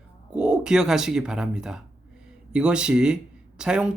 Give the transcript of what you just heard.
꼭 기억하시기 바랍니다. 이것이 차용.